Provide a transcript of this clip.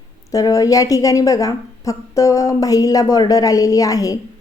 तर या ठिकाणी बघा, फक्त बाहीला बॉर्डर आलेली आहे.